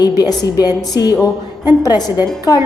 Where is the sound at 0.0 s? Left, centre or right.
Left.